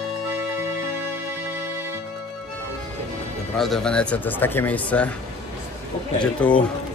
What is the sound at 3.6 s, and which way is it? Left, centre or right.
Speech, centre.